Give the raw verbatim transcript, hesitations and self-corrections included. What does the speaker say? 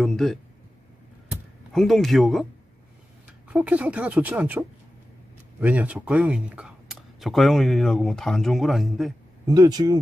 기어인데 황동 기어가 그렇게 상태가 좋진 않죠? 왜냐, 저가형이니까. 저가형이라고 뭐 다 안 좋은 건 아닌데, 근데 지금.